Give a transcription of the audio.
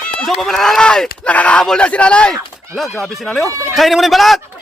Isubo mo na, nanay! Nakakahabol na si nanay! Ala, grabe si nanay oh. Kainin mo na yung balat!